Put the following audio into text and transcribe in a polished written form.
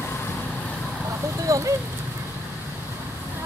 Ako to yun, eh.